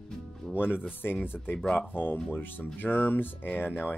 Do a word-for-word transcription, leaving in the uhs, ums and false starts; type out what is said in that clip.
One of the things that they brought home was some germs, and now I